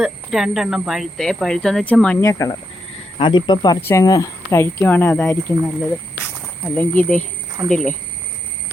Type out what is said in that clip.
രണ്ടെണ്ണം പഴുത്തെന്ന് വെച്ചാൽ മഞ്ഞ കളർ. അതിപ്പോൾ പറിച്ചങ്ങ് കഴിക്കുവാണെങ്കിൽ അതായിരിക്കും നല്ലത്. അല്ലെങ്കിൽ ഇതേ കണ്ടില്ലേ.